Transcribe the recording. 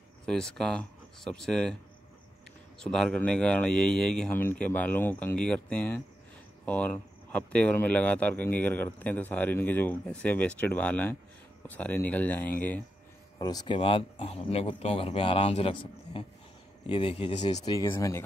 तो इसका सबसे सुधार करने का कारण यही है कि हम इनके बालों को कंघी करते हैं और हफ्ते भर में लगातार कंघी करते हैं तो सारे इनके जो वैसे वेस्टेड बाल हैं वो सारे निकल जाएंगे। और उसके बाद हम अपने कुत्तों को घर पे आराम से रख सकते हैं। ये देखिए, जैसे इस तरीके से मैं निकाल।